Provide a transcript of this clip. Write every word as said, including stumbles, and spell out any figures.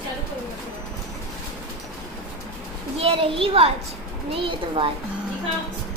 ये रही वॉच। नहीं, ये तो वॉच।